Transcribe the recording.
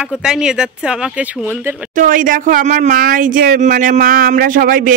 কোথায় নিয়ে যাচ্ছে আমাকে? সুমনদের। তো ওই দেখো আমার মা, এই যে মানে মা আমরা সবাই।